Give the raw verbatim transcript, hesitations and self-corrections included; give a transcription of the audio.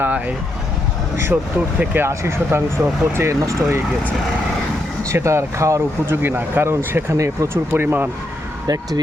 প্রায় সত্তর থেকে আশি শতাংশ পচে নষ্ট হয়ে গিয়েছে। সেটা আর খাওয়ার উপযোগী না, কারণ সেখানে প্রচুর পরিমাণ ব্যাকটেরিয়া।